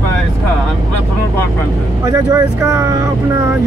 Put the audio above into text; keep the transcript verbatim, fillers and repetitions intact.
इसका अंकुरा thermal power plant है। अच्छा, जो इसका अपना।